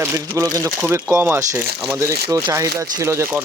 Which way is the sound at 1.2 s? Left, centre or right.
Right.